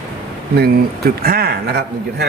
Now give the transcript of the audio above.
1.5 นะครับ 1.5